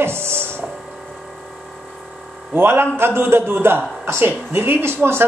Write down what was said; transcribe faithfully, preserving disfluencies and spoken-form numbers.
Yes. Walang kaduda-duda. Kasi nilinis mo ang